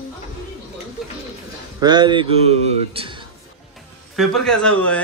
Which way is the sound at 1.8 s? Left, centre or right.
Centre.